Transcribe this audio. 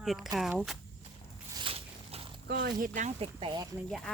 เห็ดขาว ก็เห็ดดังแตกๆนั่นอย่า